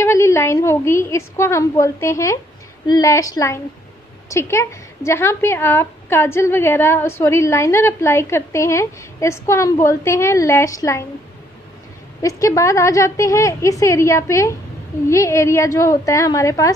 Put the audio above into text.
वाली लाइन होगी इसको हम बोलते हैं लैश लाइन, ठीक है। जहाँ पे आप काजल वगैरह sorry liner apply करते हैं इसको हम बोलते हैं लैश लाइन। इसके बाद आ जाते हैं इस एरिया पे, ये एरिया जो होता है हमारे पास।